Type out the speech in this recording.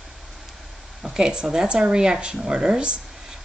Okay, so that's our reaction orders.